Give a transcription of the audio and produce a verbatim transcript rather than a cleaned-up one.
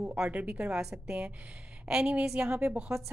Order भी करवा सकते हैं। एनीवेज़, यहाँ पे बहुत।